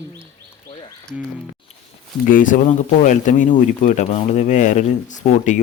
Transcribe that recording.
Guys, അപ്പോൾ നമുക്ക് പുഴയിലത്തെ മീൻ ഊരിപ്പോയിട്ട് അപ്പോൾ നമ്മളിത് വേറൊരു സ്പോട്ടിലേക്ക്.